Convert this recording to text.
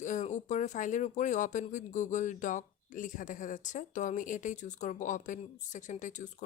উপরে ফাইলের উপরেই open with Google doc লেখা দেখা যাচ্ছে। তো আমি এটাই চুজ করব, ওপেন সেকশনটাই চুজ করব।